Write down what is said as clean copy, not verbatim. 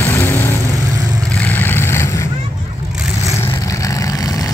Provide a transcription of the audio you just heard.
(no speech)